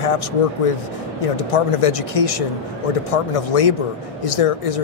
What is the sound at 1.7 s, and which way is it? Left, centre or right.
Speech, left.